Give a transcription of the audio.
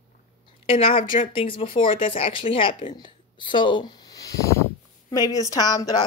And I have dreamt things before that's actually happened. So maybe it's time that I